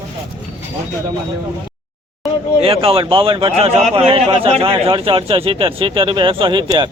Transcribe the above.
51, 52, 50, 56, 60, 65, 60, 68, 70, 70 રૂપિયા, 170.